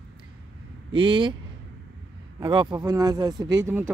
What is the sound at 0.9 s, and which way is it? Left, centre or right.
Speech, centre.